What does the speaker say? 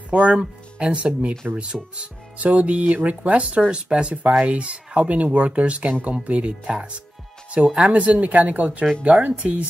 Form and submit the results. So the requester specifies how many workers can complete a task. So Amazon Mechanical Turk guarantees